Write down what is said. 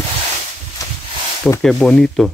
Porque es bonito.